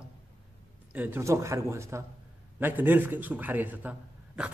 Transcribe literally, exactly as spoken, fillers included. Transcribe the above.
Directorka xarig u haystaa, naagta nurse-ka iskuulka xarig haysataa.